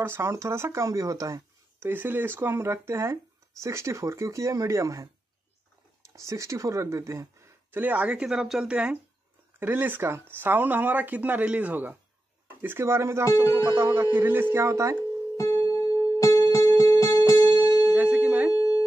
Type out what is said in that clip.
और साउंड थोड़ा सा कम भी होता है, तो इसीलिए इसको हम रखते हैं 64, क्योंकि ये मीडियम है, 64 रख देते हैं। चलिए आगे की तरफ चलते हैं। रिलीज़ का साउंड हमारा कितना रिलीज़ होगा इसके बारे में तो आप सबको पता होगा कि रिलीज़ क्या होता है। जैसे कि मैं